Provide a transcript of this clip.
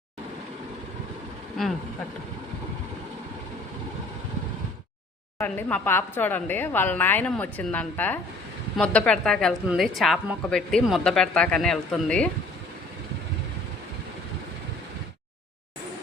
పట్టు అండి. మా పాప చూడండి, వాళ్ళ నాయనమ్మ వచ్చిందంట, ముద్ద పెడతాక వెళ్తుంది. చేప మొక్క పెట్టి ముద్ద పెడతాకని వెళ్తుంది.